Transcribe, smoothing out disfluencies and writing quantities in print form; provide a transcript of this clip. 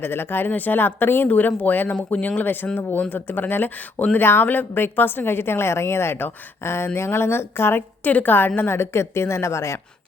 പറ്റത്തില്ല. കാര്യം എന്ന് വെച്ചാൽ അത്രയും ദൂരം പോയാൽ നമുക്ക് കുഞ്ഞുങ്ങൾ വിശന്ന് പോകും. സത്യം പറഞ്ഞാൽ ഒന്ന് രാവിലെ ബ്രേക്ക്ഫാസ്റ്റും കഴിച്ചിട്ട് ഞങ്ങൾ ഇറങ്ങിയതായിട്ടോ. ഞങ്ങളങ്ങ് കറക്റ്റ് ഒരു കാടിന്റെ നടുക്ക് എത്തിയെന്ന് തന്നെ പറയാം.